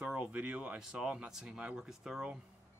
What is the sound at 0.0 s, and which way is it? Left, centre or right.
Speech, right.